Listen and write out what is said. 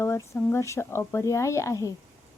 संघर्ष अपरिहार्य आहे.